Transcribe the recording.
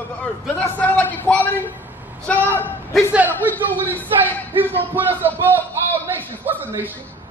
Of the earth. Does that sound like equality, Sean? He said if we do what he said, he was going to put us above all nations. What's a nation?